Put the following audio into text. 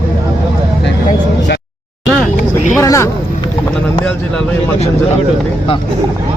మన నంద్యాల జిల్లాలో ఎమర్జెన్సీ జరుగుతుంది.